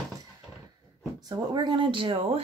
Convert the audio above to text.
So what we're gonna do